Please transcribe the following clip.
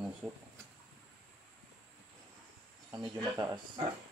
Nguso. Saka medyo mataas.